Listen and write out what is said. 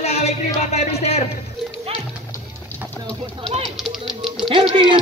Rebound by Mr. Herbie.